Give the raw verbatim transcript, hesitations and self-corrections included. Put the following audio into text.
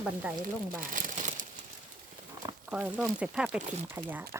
บันไดลงบ้าน คอยลงเสร็จพาไปทิ้งขยะ